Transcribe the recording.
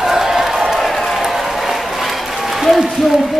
Great show.